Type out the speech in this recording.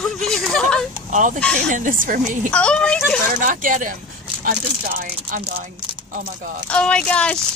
All the Canaan is for me. Oh my god. You better not get him. I'm just dying. I'm dying. Oh my gosh. Oh my gosh.